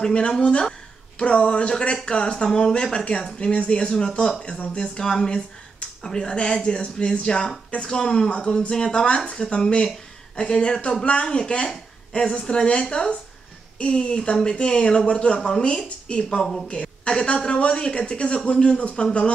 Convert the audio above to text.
Primera muda, però jo crec que està molt bé perquè els primers dies sobretot és els dies que van més abrigadets i després ja és com el que us he ensenyat abans, que també aquell era tot blanc i aquest és estrelletes i també té l'obertura pel mig i pel bolquer. Aquest altre body, aquest sí que és el conjunt dels pantalons.